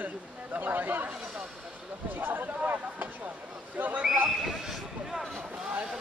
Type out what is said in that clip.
Давай.